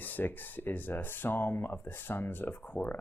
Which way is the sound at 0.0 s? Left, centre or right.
Left.